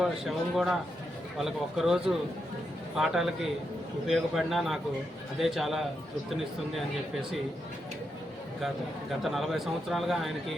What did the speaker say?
శవం కూడా వాళ్ళకి ఒక్కరోజు పాఠాలకి ఉపయోగపడినా నాకు అదే చాలా తృప్తినిస్తుంది అని చెప్పేసి గత 40 సంవత్సరాలుగా ఆయనకి.